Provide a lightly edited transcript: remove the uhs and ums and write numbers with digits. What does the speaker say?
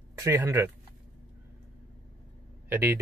300. Jadi